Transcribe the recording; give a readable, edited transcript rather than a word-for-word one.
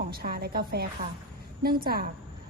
ของชาและกาแฟค่ะ เนื่องจาก